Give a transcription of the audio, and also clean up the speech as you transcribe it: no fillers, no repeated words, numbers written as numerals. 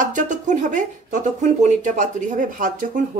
ভাত যতক্ষণ হবে ততক্ষণ পনিরটা পাতুরি হবে, ভাত যখন